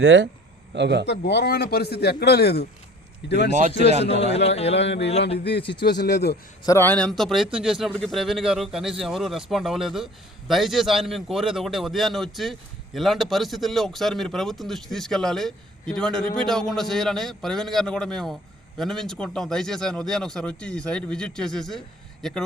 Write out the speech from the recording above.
ఇదే ఒక ఇంత ఘోరమైన పరిస్థితి ఎక్కడా లేదు. ఇటువంటి సిచ్యువేషన్ ఇలాంటి ఇది సిచ్యువేషన్ లేదు. సరే, ఆయన ఎంతో ప్రయత్నం చేసినప్పటికీ ప్రవీణ్ గారు కనీసం ఎవరు రెస్పాండ్ అవ్వలేదు. దయచేసి ఆయన మేము కోరేది ఒకటే, ఉదయాన్నే వచ్చి ఇలాంటి పరిస్థితుల్లో ఒకసారి మీరు ప్రభుత్వం దృష్టి తీసుకెళ్ళాలి, ఇటువంటి రిపీట్ అవ్వకుండా చేయాలని ప్రవీణ్ గారిని కూడా మేము విన్నవించుకుంటాం. దయచేసి ఆయన ఉదయాన్నే ఒకసారి వచ్చి ఈ సైట్ విజిట్ చేసేసి ఇక్కడ.